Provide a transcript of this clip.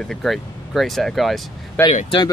With a great, great set of guys. But anyway, don't.